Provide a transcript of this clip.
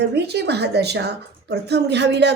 रवीची महादशा प्रथम घ्यावी.